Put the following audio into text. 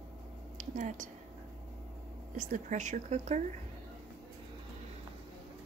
That is the pressure cooker.